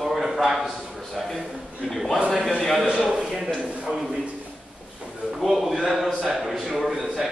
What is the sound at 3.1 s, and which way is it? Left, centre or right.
Speech, centre.